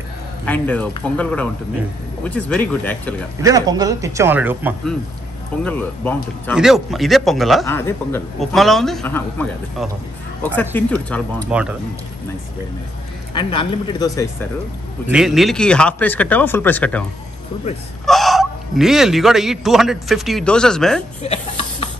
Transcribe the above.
And pongal కూడా ఉంటుంది, which is very good యాక్చువల్గా. ఇదేనా పొంగల్? తెచ్చాం ఆల్రెడీ ఉప్మా. పొంగల్ బాగుంటుంది చాలా. ఇదే ఉప్మా, ఇదే పొంగలా? అదే పొంగల్. ఉప్మాలా ఉంది? ఆహా, ఉప్మా కాదు. ఓహో. ఒకసారి తిని చూడు, చాలా బాగుంటుంది. బాగుంటుందా? Nice, very nice. And unlimited dosa ఇస్తారు. నీళ్ళకి half price కట్టావా, full price కట్టావా? Full price. Neel, you got eat 250 dosas, man.